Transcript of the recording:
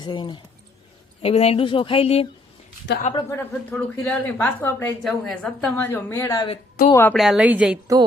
છે એને એ બધા ડૂસો ખાઈ લઈએ તો આપણે ફટાફટ થોડું ખીરા લઈ પાછું આપણે જવું હે. સપ્તાહમાં જો મેળ આવે તો આપણે આ લઈ જાય તો.